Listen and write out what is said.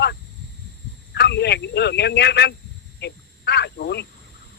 คำแรก เออ แม่น แม่น แม่น 750